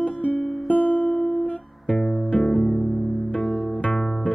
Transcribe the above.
(no speech)